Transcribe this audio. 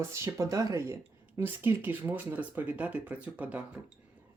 Ще подагра є. Ну скільки ж можна розповідати про цю подагру?